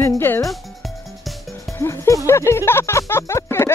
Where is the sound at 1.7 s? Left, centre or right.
Left.